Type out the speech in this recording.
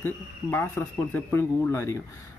Bass response എപ്പോഴും കൂടുതലായിരിക്കും.